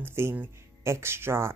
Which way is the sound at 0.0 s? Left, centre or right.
Right.